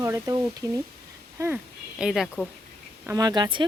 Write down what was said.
ঘরেতেও উঠিনি। হ্যাঁ, এই দেখো আমার গাছে।